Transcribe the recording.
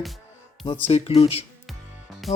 на цей ключ.